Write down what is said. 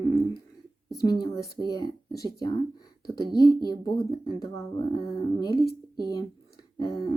змінювали своє життя, то тоді і Бог давав милість і.